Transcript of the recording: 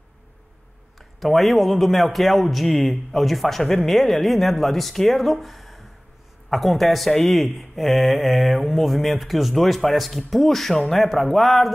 Então aí o aluno do Melk é o de faixa vermelha ali, né, do lado esquerdo. Acontece aí um movimento que os dois parece que puxam, né, para a guarda.